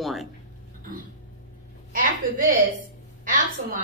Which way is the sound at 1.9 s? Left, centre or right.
Right.